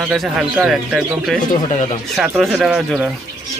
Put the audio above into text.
কাছে হালকা, আর একটা একদম ফ্রেশ। 1700 টাকা দাম। 1700 টাকা জোড়া।